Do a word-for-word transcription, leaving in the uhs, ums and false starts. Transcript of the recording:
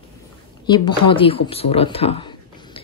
ये बहुत ही खूबसूरत था।